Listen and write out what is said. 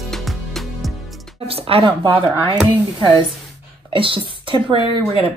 I don't bother ironing because it's just temporary. We're gonna